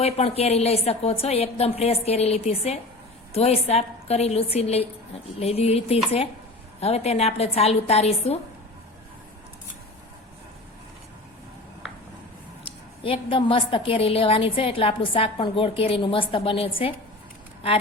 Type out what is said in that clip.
કોઈ પણ કેરી લઈ શકો છો. એકદમ ફ્રેશ કેરી લીધી છે, ધોઈ સાફ કરી લૂછી લઈ લીધી છે. હવે તેને આપણે છાલ ઉતારીશું. એકદમ મસ્ત કેરી લેવાની છે, એટલે આપણું શાક પણ ગોળ કેરીનું મસ્ત બને છે. આ.